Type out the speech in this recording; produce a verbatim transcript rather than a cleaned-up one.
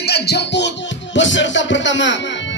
Kita jemput peserta pertama.